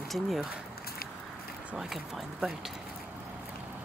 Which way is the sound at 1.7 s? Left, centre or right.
Centre.